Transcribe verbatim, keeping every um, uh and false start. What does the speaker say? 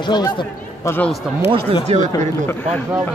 Пожалуйста, пожалуйста, можно сделать коридор? Пожалуйста.